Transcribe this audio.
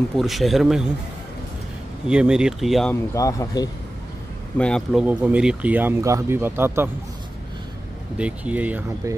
रामपुर शहर में हूँ। ये मेरी क़ियाम गाह है। मैं आप लोगों को मेरी क़ियाम गाह भी बताता हूँ। देखिए यहाँ पे।